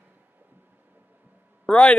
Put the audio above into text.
Right.